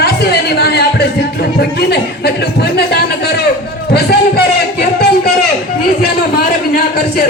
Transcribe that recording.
એની વાહે આપણે જેટલું ભોગીને એટલું પુણ્યદાન કરો, ભજન કરો, કીર્તન કરો, ઈ જ એનો માર્ગ ન્યા કરશે.